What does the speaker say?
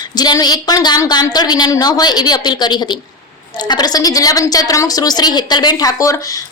જિલ્લાનું એક પણ ગામ ગામતળ વિનાનું ન હોય એવી અપીલ કરી હતી. આ પ્રસંગે જિલ્લા પંચાયત પ્રમુખ સુશ્રી હેતલબેન ઠાકોર.